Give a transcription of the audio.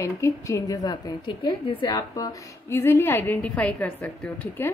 के चेंजेस आते हैं, ठीक है, जिसे आप इजीली आइडेंटिफाई कर सकते हो, ठीक है।